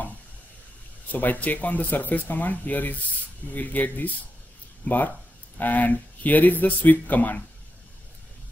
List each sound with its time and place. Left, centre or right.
1.1 s speech: left